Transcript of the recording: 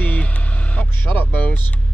Oh, shut up, Bose.